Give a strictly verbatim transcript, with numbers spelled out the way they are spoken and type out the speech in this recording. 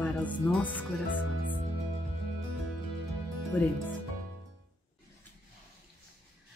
Aos nossos corações. Oremos.